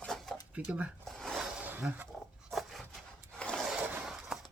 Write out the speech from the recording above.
비켜봐. 어.